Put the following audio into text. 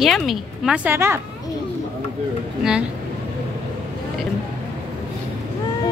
Yummy. Masarap. Na.